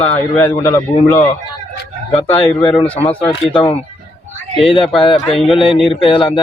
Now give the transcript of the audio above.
25 గుంటల భూమిలో గత 22 సంవత్సరాల క్రితం పేద ఇల్లు లేని నిరుపేదలందరినీ.